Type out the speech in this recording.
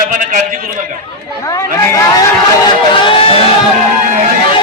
साहेबांना काळजी करू नका. आणि.